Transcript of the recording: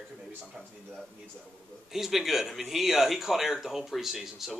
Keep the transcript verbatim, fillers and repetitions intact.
Who maybe sometimes needs that, needs that a little bit? He's been good. I mean, he uh, he caught Eric the whole preseason, so.